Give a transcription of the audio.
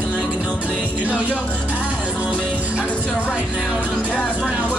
Like it don't play. You know, yo, eyes on me. I can tell right now when them guys round.